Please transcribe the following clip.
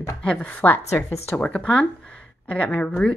I have a flat surface to work upon. I've got my root.